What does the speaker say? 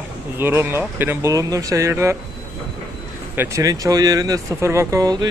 Zorunlu. Benim bulunduğum şehirde ve Çin'in çoğu yerinde sıfır vaka olduğu